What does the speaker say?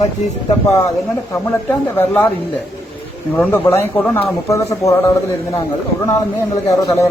சித்தப்பா அது என்னென்ன தமிழற்ற அந்த வரலாறு இல்லை. நீங்கள் ரொம்ப விளங்கிக்கூட நாங்கள் 30 வருஷம் போராட்டத்தில் இருந்து நாங்கள் ஒரு நாளுமே எங்களுக்கு யாரோ தலைவர்.